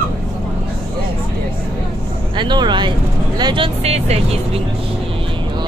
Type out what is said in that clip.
Yes. I know, right? Legend says that he's been killed.